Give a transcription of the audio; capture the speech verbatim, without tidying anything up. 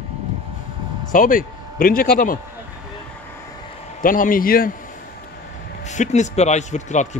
Sağ Bey, birinci kata mı? Dann haben wir hier Fitnessbereich wird gerade gemacht.